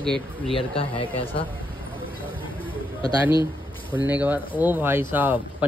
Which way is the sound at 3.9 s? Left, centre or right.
Centre.